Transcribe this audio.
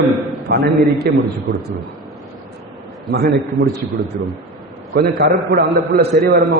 பணம் இருக்க முடிச்சு கொடுத்துரும், மகனுக்கு முடிச்சு கொடுத்துரும். கொஞ்சம் கருப்புட அந்த புள்ள சரி வருமா?